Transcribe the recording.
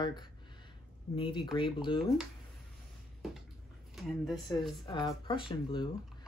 Navy gray blue. And this is Prussian blue.